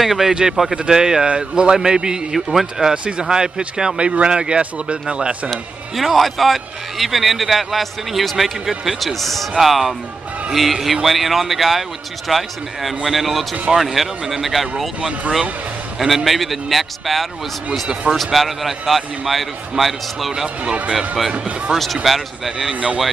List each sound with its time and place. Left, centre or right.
0.0 s a man's voice: centre
0.3 s a man's voice: centre
4.0 s speech: right
5.5 s a man's voice: centre
16.3 s a man's voice: centre
21.3 s speech: right
22.0 s a man's voice: centre